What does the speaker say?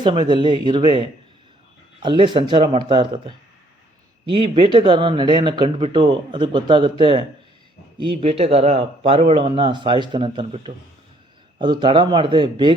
ಸಮಯದಲ್ಲಿ ಇರುವೆ ಅಲ್ಲೇ ಸಂಚಾರ ಮಾಡ್ತಾ ಇರ್ತತೆ. ಈ ಬೇಟೆಗಾರನ ನಡೆಯನ್ನು ಕಂಡುಬಿಟ್ಟು ಅದಕ್ಕೆ ಗೊತ್ತಾಗುತ್ತೆ, ಈ ಬೇಟೆಗಾರ ಪಾರಿವಾಳವನ್ನು ಸಾಯಿಸ್ತಾನೆ ಅಂತಂದ್ಬಿಟ್ಟು. ಅದು ತಡ ಮಾಡದೆ ಬೇಗ.